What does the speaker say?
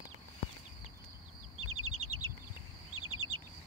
(no speech)